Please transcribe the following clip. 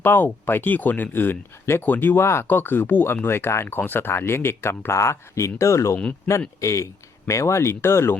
เป้าไปที่คนอื่นๆ และคนที่ว่าก็คือผู้อำนวยการของสถานเลี้ยงเด็กกำพร้าหลินเตอร์หลงนั่นเอง แม้ว่าหลินเตอร์หลง